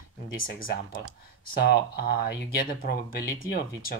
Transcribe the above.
in this example. So you get the probability of each of